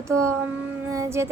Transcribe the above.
তো যেতে।